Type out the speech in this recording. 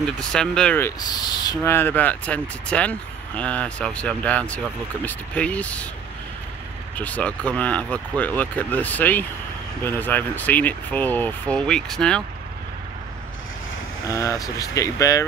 Of December, it's around about 10 to 10. So obviously I'm down to have a look at Mr. P's. Just thought I'd come out and have a quick look at the sea, but as I haven't seen it for 4 weeks now. So just to get your bearings.